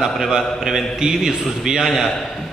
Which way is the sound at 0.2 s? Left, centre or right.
Centre.